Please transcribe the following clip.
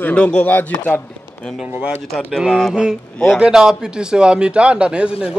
Endongo bagitadde. Endongo bagitadde baaba. Ogenda wapitise wa mitanda naye zino.